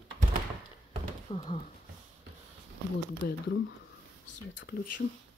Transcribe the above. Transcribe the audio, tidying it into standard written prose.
Ага. Вот bedroom. Свет включим.